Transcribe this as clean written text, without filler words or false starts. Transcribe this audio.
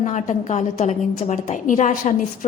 ఆటంకాలు తొలగించబడతాయి. నిరాశ.